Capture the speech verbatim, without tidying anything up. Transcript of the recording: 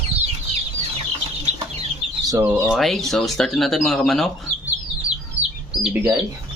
So, okay. So, start na natin mga kamanok. Pagbibigay.